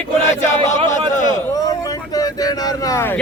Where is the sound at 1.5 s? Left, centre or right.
Centre.